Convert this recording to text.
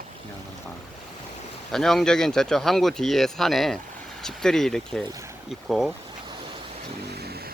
전형적인 저쪽 항구 뒤에 산에 집들이 이렇게 있고.